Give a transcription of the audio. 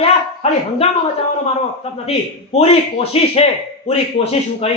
ખાલી હંગામા મચાવવાનો મારો મકસદ નથી. પૂરી કોશિશ છે, પૂરી કોશિશ હું કરીશ.